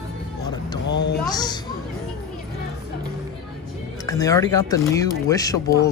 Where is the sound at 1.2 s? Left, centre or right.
Centre.